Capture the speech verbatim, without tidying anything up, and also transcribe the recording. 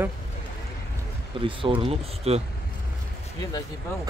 Ressorni usti.